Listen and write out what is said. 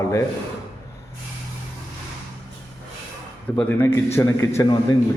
இது பார்த்திங்கன்னா கிச்சன் வந்து உங்களுக்கு.